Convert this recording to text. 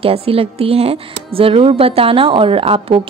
कैसी लगती हैं ज़रूर बताना, और आपको।